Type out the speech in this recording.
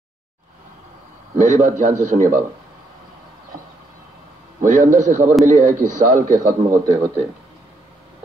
मेरी बात ध्यान से सुनिए बाबा। मुझे अंदर से खबर मिली है कि साल के खत्म होते होते।